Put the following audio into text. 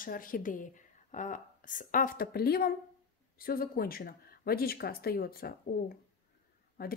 Орхидеи. С автополивом все закончено. Водичка остается у.